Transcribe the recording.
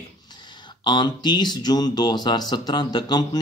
On 30 June 2017 the company.